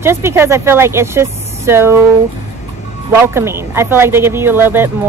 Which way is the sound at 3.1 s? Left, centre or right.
Centre.